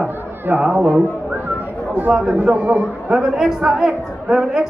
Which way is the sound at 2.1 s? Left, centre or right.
Centre.